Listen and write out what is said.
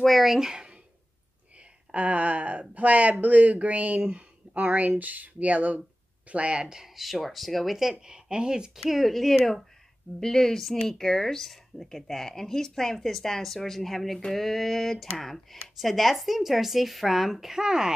Wearing plaid blue, green, orange, yellow plaid shorts to go with it. And his cute little blue sneakers. Look at that. And he's playing with his dinosaurs and having a good time. So that's Theme Thursday from Kai.